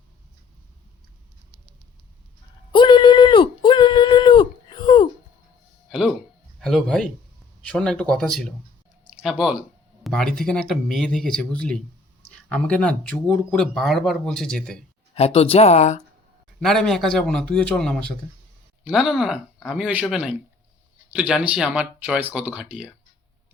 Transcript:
উলুলুলুলু উলুলুলুলু লু। Hello. Hello ভাই, শোন না, একটু কথা ছিল। হ্যাঁ বল। বাড়ি থেকে না একটা মেয়ে দেখেছে বুঝলি, আমাকে না জোর করে বারবার বলছে যেতে। হ্যাঁ তো যা। না রে, আমি একা যাবো না, তুইও চল না আমার সাথে। না না না না, আমি ওইসবে নাই। তুই জানিসই আমার চয়েস কত ঘাটিয়া।